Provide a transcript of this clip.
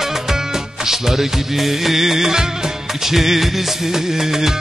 Kuşlar gibi ikimiz bir.